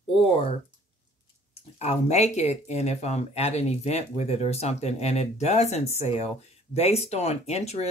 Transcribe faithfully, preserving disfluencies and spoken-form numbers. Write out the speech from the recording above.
Or I'll make it, and if I'm at an event with it or something and it doesn't sell, based on interest.